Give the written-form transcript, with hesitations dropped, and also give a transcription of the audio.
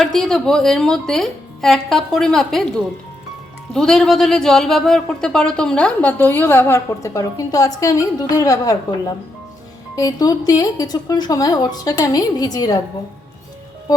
দিয়ে দেবো এর মধ্যে 1 কাপ পরিমাপে দুধ। দুধের বদলে জল ব্যবহার করতে পারো তোমরা, বা দইও ব্যবহার করতে পারো, কিন্তু আজকে আমি দুধের ব্যবহার করলাম। এই দুধ দিয়ে কিছুক্ষণ সময় ওটসটাকে আমি ভিজিয়ে রাখবো।